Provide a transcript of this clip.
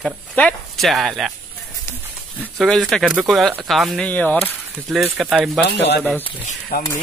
चला। So guys, इसका घर पे कोई काम नहीं है और इसलिए इसका टाइम पास करता था उससे। काम नहीं।